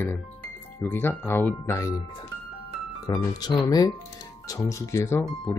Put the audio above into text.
여기가 아웃라인입니다. 그러면 처음에 정수기에서 물이